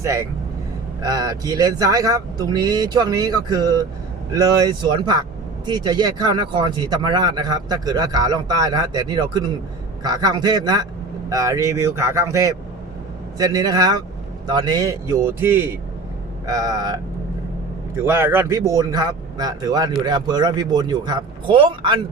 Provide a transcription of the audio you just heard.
แสง ขี่เลนซ้ายครับ ตรงนี้ช่วงนี้ก็คือเลยสวนผักที่จะแยกเข้านครศรีธรรมราชนะครับ ถ้าเกิดว่าขาล่องใต้นะฮะแต่นี่เราขึ้นขาข้ามกรุงเทพนะ รีวิวขาข้ามกรุงเทพ เส้นนี้นะครับ ตอนนี้อยู่ที่ ถือว่าร่อนพิบูลครับนะถือว่าอยู่ในอำเภอร่อนพิบูลอยู่ครับ โค้งอัน